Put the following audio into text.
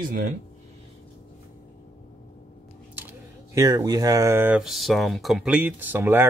Seasoning. Here we have some complete, some